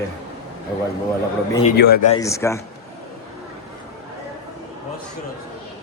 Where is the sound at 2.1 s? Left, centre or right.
Centre.